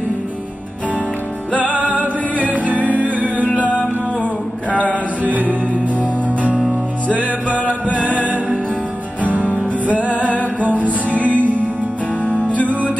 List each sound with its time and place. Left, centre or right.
1.6 s music: right
12.3 s music: left